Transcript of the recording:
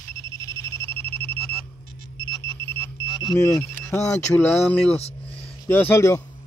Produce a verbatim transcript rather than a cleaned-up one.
Miren, ah, chulada, amigos. Ya salió.